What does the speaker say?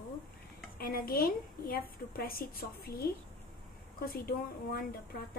And again, you have to press it softly because we don't want the prata